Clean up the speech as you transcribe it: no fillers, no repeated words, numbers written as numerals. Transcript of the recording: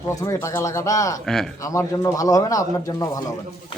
প্রথমে টাকা লাগাটা আমার জন্য ভালো হবে না, আপনার জন্য ভালো হবে না।